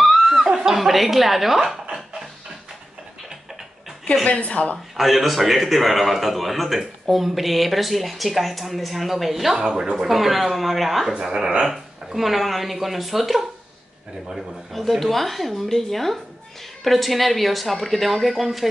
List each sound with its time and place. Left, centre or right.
0.3 s chuckle: centre
0.7 s a woman's voice: centre
4.2 s speech: left
4.9 s a man's voice: centre
9.6 s speech: right
10.0 s a man's voice: centre
11.2 s a man's voice: centre
14.7 s a man's voice: centre